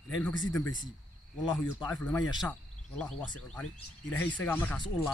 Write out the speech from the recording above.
Ilahay muxuu kasii dambaysiiyey? Wallahu yudaacifu liman yashaa wallahu waasicu caliim. Ilaahay isagaa markaas u.